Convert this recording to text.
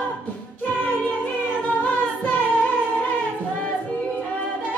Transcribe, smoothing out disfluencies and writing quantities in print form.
Can you hear the horses? 'Cause we are.